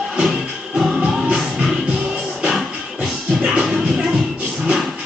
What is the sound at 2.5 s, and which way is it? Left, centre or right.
Music, centre.